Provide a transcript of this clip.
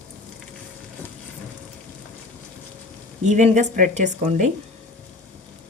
ఈవెన్గా స్ప్రెడ్ చేసుకోండి.